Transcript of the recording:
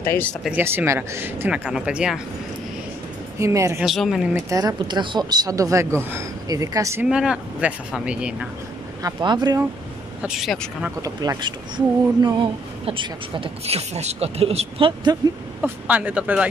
Ταΐζεις τα παιδιά σήμερα. Τι να κάνω, παιδιά. Είμαι εργαζόμενη μητέρα που τρέχω σαν το βέγκο. Ειδικά σήμερα δεν θα φάμε γήνα. Από αύριο θα τους φτιάξω κανένα κοτοπουλάκι στο φούρνο, θα τους φτιάξω κάτι πιο φρέσκο τέλος πάντων. Πάνε τα παιδάκια.